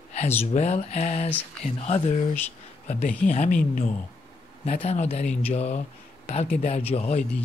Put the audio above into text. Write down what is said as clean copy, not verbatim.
As well as in others، و به همین نوع نه تنها در اینجا بلکه در جاهای.